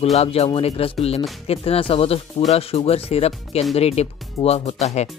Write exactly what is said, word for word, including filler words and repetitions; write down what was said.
गुलाब जामुन एक रसगुल्ले में कितना सब हो तो पूरा शुगर सिरप के अंदर ही डिप हुआ होता है।